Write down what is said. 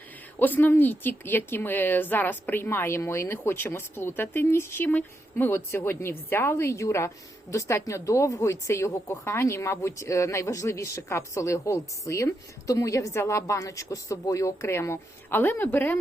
Основні ті, які ми зараз приймаємо і не хочемо сплутати ні з чим, ми от сьогодні взяли. Юра достатньо довго, і це його кохання, мабуть, найважливіші капсули Голдсин, тому я взяла баночку з собою окремо. Але ми беремо.